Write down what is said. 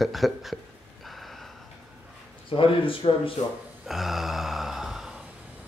So how do you describe yourself?